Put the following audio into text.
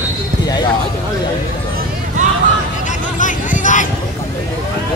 Vậy.